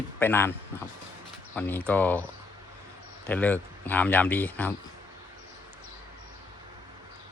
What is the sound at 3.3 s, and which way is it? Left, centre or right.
Speech, centre.